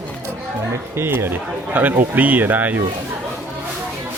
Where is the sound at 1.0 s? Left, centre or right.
Right.